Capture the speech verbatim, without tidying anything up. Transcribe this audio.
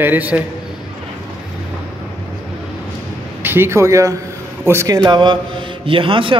Terrace है, ठीक हो गया। उसके अलावा यहाँ से।